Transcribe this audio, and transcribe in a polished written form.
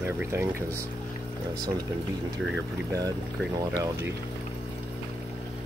Everything, because the sun's been beating through here pretty bad, creating a lot of algae.